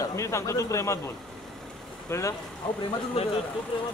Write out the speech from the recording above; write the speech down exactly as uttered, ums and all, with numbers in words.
मी सांगतो, तू प्रेमात बोल, कळलं? अहो, प्रेमातच बोलतो. नाही, तू तू प्रेमात.